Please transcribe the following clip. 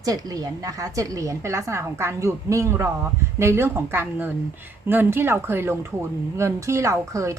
7เหรียญนะคะ7เหรียญเป็นลักษณะของการหยุดนิ่งรอในเรื่องของการเงิน เงินที่เราเคยลงทุน เงินที่เราเคย